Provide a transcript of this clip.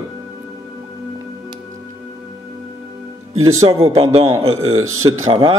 Le cerveau, pendant ce travail,